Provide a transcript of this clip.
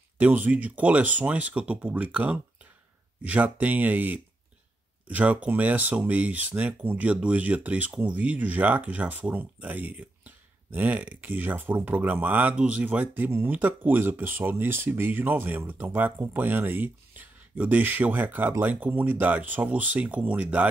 Tem os vídeos de coleções que eu estou publicando. Já tem aí, já começa o mês, né, com o dia 2, dia 3 com vídeo já, que já foram aí, né, que já foram programados, e vai ter muita coisa, pessoal, nesse mês de novembro. Então vai acompanhando aí. Eu deixei o recado lá em comunidade, só você em comunidade.